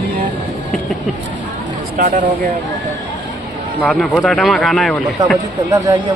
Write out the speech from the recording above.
Starter हो गया, बाद में बहुत आइटम खाना है बोले। मक्का मस्जिद के अंदर जाएंगे।